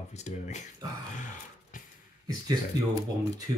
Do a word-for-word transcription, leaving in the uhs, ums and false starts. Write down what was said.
For you to do anything. It's just So- your one with two.